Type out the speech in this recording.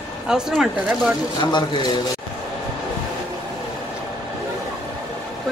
అవసరం అంటారా బాటిల్? మనకి.